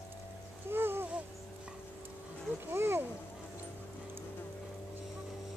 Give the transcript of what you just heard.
Good girl.